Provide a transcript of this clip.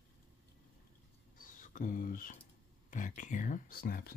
This goes back here, snaps.